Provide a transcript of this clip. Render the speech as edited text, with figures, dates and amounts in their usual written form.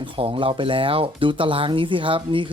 ของเราไปแล้ว ดูตารางนี้สิครับนี่คือ